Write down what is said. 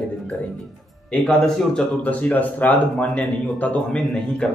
के दिन करेंगे। एकादशी और चतुर्दशी का श्राद्ध मान्य नहीं होता तो हमें नहीं करना।